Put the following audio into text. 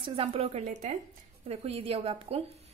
Example और कर लेते हैं। देखो ये दिया हुआ आपको।